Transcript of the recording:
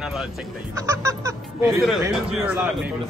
Not allowed to take that, you know. Maybe we were allowed, maybe.